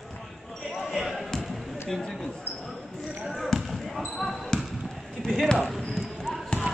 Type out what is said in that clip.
15 seconds. Keep your head up.